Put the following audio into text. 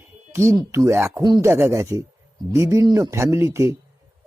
কিন্তু এখন দেখা গেছে বিভিন্ন ফ্যামিলিতে।